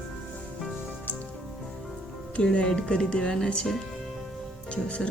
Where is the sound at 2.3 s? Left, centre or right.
Left.